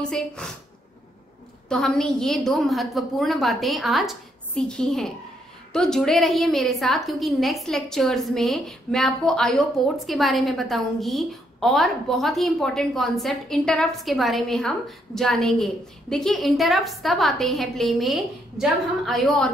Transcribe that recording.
से। तो हमने ये दो महत्वपूर्ण बातें आज सीखी हैं। तो जुड़े रहिए मेरे साथ, क्योंकि नेक्स्ट लेक्चर्स में मैं आपको आईओ पोर्ट्स के बारे में बताऊंगी और बहुत ही important concept interrupts के बारे में हम जानेंगे। देखिए, इंटरप्ट्स तब आते हैं प्ले में जब हम आईओ।